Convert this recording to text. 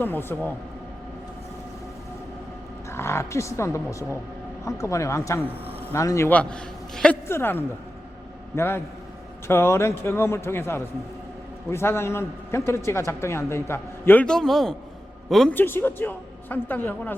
못 쓰고 다 필수돈도 못 쓰고 한꺼번에 왕창 나는 이유가 캐스라는 거. 내가 저런 경험을 통해서 알았습니다. 우리 사장님은 팬클러치가 작동이 안 되니까 열도 뭐 엄청 식었죠. 30단계 하고 나서.